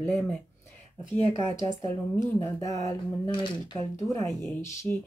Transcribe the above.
Probleme. Fie ca această lumină, da, a lumânării, căldura ei și